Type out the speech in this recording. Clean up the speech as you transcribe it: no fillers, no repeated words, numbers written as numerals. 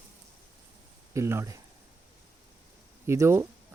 ಇಲ್ಲಿ ನೋಡಿ, ಇದು.